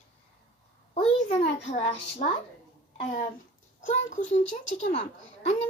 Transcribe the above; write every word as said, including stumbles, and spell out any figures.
O yüzden arkadaşlar e, Kur'an kursunun içine çekemem. Annem.